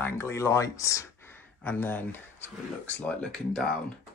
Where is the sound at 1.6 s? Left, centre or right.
Left.